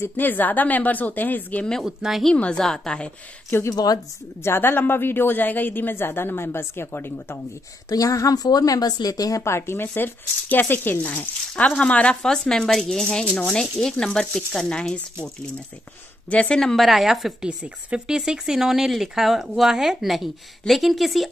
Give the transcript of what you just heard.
जितने ज्यादा मेंबर्स होते हैं इस गेम में उतना ही मजा आता है, क्योंकि बहुत ज्यादा लंबा वीडियो हो जाएगा यदि मैं ज्यादा मेंबर्स के अकॉर्डिंग बताऊंगी। तो यहाँ हम 4 मेंबर्स लेते हैं पार्टी में, सिर्फ कैसे खेलना है। अब हमारा फर्स्ट मेंबर ये है, इन्होंने एक नंबर पिक करना है इस पोटली में से। जैसे नंबर आया 56, 56 इन्होंने लिखा हुआ है नहीं, लेकिन किसी